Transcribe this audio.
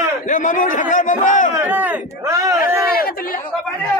ले मामू, झगड़ा मामू।